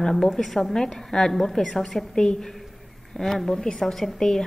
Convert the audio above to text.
Là 4,6 m, 4,6 cm, 4,6 cm.